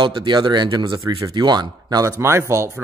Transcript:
Out that the other engine was a 351. Now that's my fault for